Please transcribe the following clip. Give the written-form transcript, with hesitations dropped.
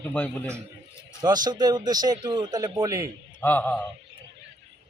একটু ভাই বলেন। দর্শকদের উদ্দেশ্যে একটু তাহলে বলি। হ্যাঁ হ্যাঁ।